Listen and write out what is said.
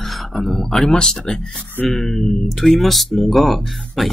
ありましたね。と言いますのが、まあ、